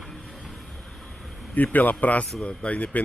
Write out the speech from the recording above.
E pela Praça da Independência.